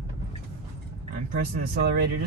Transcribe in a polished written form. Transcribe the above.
I'm pressing the accelerator.